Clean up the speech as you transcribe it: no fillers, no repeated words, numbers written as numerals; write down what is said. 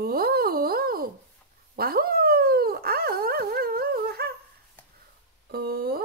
Oh, wahoo! Oh, oh.